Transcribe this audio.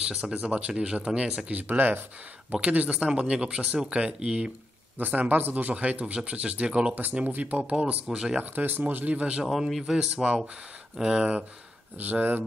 Sobie zobaczyli, że to nie jest jakiś blef, bo kiedyś dostałem od niego przesyłkę i dostałem bardzo dużo hejtów, że przecież Diego Lopes nie mówi po polsku, że jak to jest możliwe, że on mi wysłał, że